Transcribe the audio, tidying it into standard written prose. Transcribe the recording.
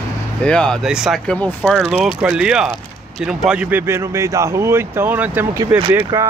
E ó, daí sacamos um Four Loko ali, ó. Que não pode beber no meio da rua, então nós temos que beber com a